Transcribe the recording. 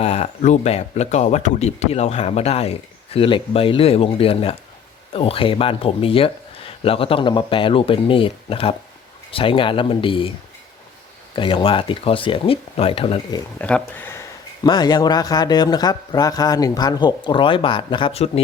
รูปแบบแล้วก็วัตถุดิบที่เราหามาได้ คือเหล็กใบเลื่อยวงเดือนเนี่ย โอเคบ้านผมมีเยอะ เราก็ต้องนำมาแปรรูปเป็นมีดนะครับ ใช้งานแล้วมันดี ก็ยังว่าติดข้อเสียนิดหน่อยเท่านั้นเองนะครับ มาอย่างราคาเดิมนะครับ ราคา 1,600 บาทนะครับ ชุดนี้